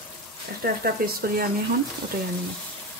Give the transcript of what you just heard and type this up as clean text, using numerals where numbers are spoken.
একটা একটা পিস করি আমি এখন উঠাইয়া নিমু।